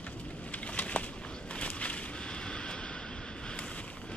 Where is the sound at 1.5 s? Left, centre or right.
Left.